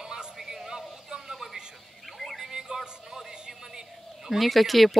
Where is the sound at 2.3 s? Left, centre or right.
Centre.